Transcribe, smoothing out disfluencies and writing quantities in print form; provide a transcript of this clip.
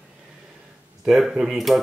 Zde je první tlak.